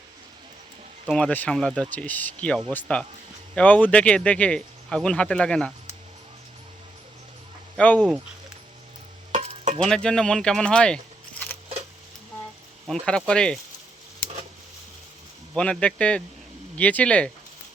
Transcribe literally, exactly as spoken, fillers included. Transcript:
তোমাদের সামলাতে হচ্ছে। ইস, কী অবস্থা! এ বাবু, দেখে দেখে, আগুন হাতে লাগে না। এ বাবু, বোনের জন্য মন কেমন হয়? মন খারাপ করে? বোনের দেখতে গিয়েছিলে?